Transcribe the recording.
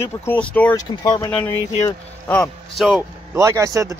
Super cool storage compartment underneath here. So like I said, the